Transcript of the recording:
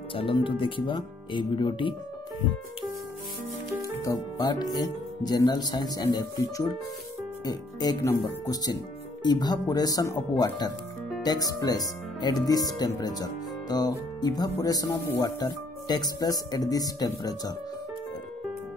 ଚାଲନ୍ତୁ ଦେଖିବା ଏଇ ଭିଡ଼ିଓଟି। ତ part A, general science and aptitude, 1 number question, evaporation of water takes place at this temperature. ତ evaporation of water takes place at this temperature.